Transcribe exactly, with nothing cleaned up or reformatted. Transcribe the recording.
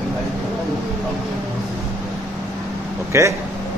Okay.